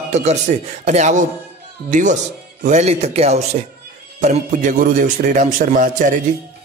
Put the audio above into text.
કરશે અને આવો દિવસ વહેલી તકે આવશે. પરમ પૂજ્ય ગુરુદેવ શ્રી રામ શર્મા આચાર્યજી.